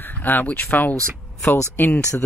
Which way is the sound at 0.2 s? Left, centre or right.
Left.